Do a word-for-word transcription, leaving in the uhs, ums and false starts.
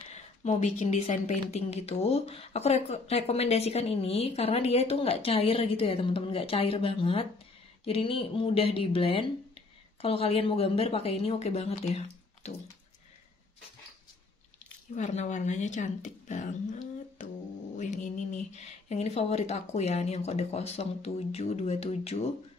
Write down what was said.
Mau bikin desain painting gitu, aku reko- rekomendasikan ini karena dia tuh nggak cair gitu ya teman-teman, nggak cair banget. Jadi ini mudah di blend. Kalau kalian mau gambar pakai ini oke banget ya. Tuh. Warna-warnanya cantik banget tuh. Yang ini nih, yang ini favorit aku ya, ini yang kode nol tujuh dua tujuh.